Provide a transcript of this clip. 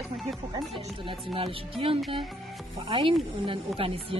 Hier Internationale Studierende vereint und dann organisieren.